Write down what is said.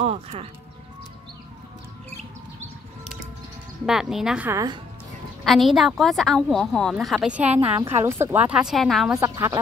ออกค่ะ แบบนี้นะคะ อันนี้ดาวก็จะเอาหัวหอมนะคะ ไปแช่น้ำค่ะ รู้สึกว่าถ้าแช่น้ำไว้สักพักแล้ว